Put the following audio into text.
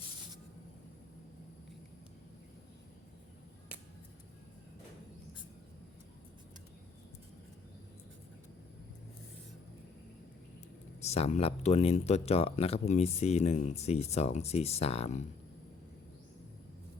สำหรับตัวเน้นตัวเจาะนะครับผมมี 41 42 43